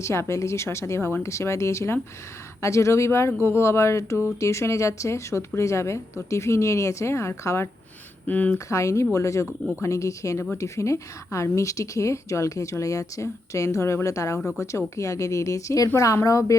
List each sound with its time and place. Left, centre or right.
0.0 s speech: left
3.4 s a sound: left
4.4 s speech: left
8.3 s speech: left
8.5 s speech: left
14.3 s speech: centre
14.6 s speech: left